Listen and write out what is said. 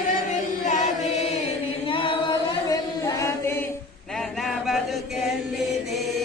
ಒಲವಿಲ್ಲದೆ ನಿನ್ನ ಒಲವಿಲ್ಲದೆ ನನ್ನ ಬದುಕೆಲ್ಲಿದೆ.